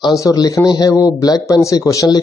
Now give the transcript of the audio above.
Answer लिखने हैं वो ब्लैक पेन से क्वेश्चन लिख।